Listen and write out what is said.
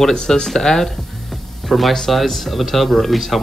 What it says to add for my size of a tub, or at least how